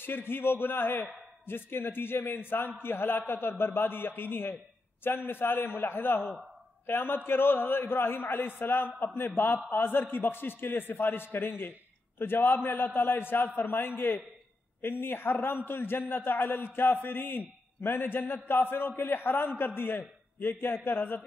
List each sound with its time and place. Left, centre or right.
0.0 s a man's voice: left